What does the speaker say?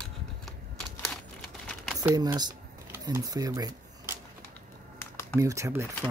Famous and favorite milk tablet.